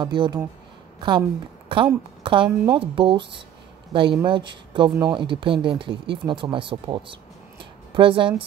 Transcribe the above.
Abiodun cannot boast that he emerged governor independently, if not for my support. Present.